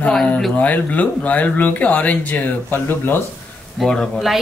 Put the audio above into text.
Royal blue. Royal బ్లూకి orange పళ్ళు, blouse, border కూడా.